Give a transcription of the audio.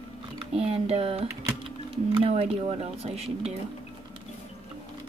And no idea what else I should do.